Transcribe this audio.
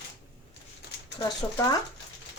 Красота.